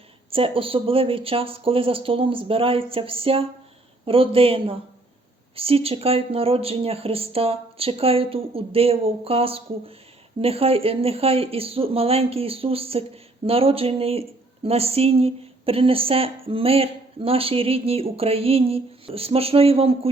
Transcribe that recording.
Це особливий час, коли за столом збирається вся родина. Всі чекають народження Христа, чекають у диво, у казку. Нехай маленький Ісусик, народжений на сіні, принесе мир нашій рідній Україні. Смачної вам.